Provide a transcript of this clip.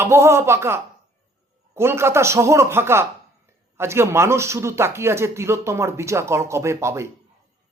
আবহাওয়া পাকা, কলকাতা শহর ফাঁকা। আজকে মানুষ শুধু তাকিয়ে আছে তিলোত্তমার বিচার কবে পাবে।